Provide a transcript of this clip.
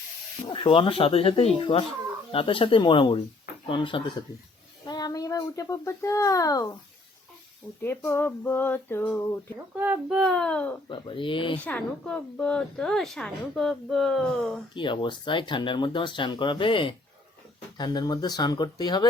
শোয়ানোর সাথে সাথেই, শোয়ার সাথে সাথেই মোড়ামুড়ি, শোয়ানোর সাথে সাথে। ভাই, আমি এবার উঠে পড়বো তো, উঠে পড়বো তো, উঠে করবো। বাবারে, শানু করবো তো, শানু করবো। কি অবস্থায় ঠান্ডার মধ্যে আমার স্নান করাবে? ঠান্ডার মধ্যে স্নান করতেই হবে।